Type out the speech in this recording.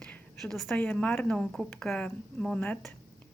Że dostaje marną kupkę monet.